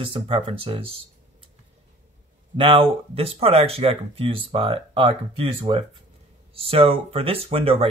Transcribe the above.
System preferences. Now, this part I actually got confused with. So for this window right